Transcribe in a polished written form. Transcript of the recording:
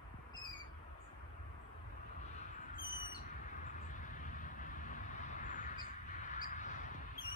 (no speech)